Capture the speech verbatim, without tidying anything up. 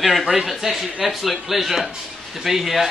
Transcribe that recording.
Very brief. It's actually an absolute pleasure to be here.